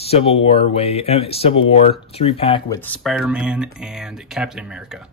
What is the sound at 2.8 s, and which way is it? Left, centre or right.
Speech, centre.